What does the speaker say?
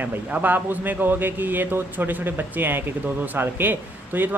भाई। अब आप उसमें कहोगे कि ये तो छोटे छोटे बच्चे हैं, एक एक दो दो साल के, तो ये तो।